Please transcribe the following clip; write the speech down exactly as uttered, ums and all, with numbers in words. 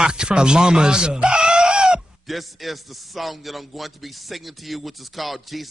From A llama's. Chicago. This is the song that I'm going to be singing to you, which is called Jesus.